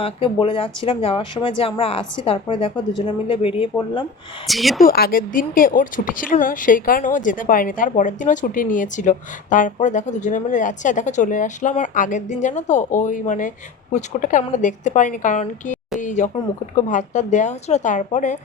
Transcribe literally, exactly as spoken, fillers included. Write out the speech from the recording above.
মাকে বলে যাচ্ছিলাম যাওয়ার সময় যে আমরা আসছি। তারপরে দেখো দুজনে মিলে বেরিয়ে পড়লাম। যেহেতু আগের দিনকে ওর ছুটি ছিল না, সেই কারণে ও যেতে পারেনি, তার পরের দিনও ছুটি নিয়েছিল। তারপরে দেখো দুজনে মিলে যাচ্ছি, আর দেখো চলে আসলাম। আর আগের দিন জানো তো ওই মানে পুচকুটাকে আমরা দেখতে পাইনি, কারণ কি ওই যখন মুখে টুকে ভাতটা দেওয়া হচ্ছিলো তারপরে।